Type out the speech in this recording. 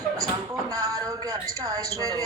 సంపూర్ణ ఆరోగ్య అష్ట ఐశ్వర్య.